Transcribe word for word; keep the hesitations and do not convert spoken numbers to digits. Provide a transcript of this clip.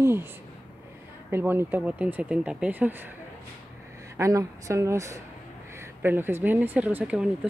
El bonito bote en setenta pesos. Ah, no, son los relojes. Vean ese rosa, qué bonito.